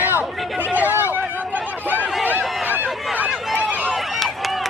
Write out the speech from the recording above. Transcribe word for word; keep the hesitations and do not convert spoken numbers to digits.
Out! Kick it out!